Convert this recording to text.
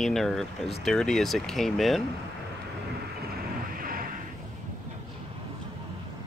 Or as dirty as it came in.